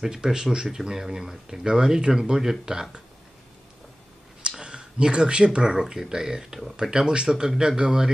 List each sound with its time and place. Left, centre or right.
0.0 s speech: centre
4.4 s speech: right